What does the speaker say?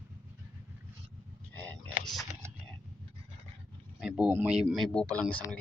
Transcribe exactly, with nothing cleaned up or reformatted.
Ayan guys. Ayan. May buo, may, may buo pa lang isang.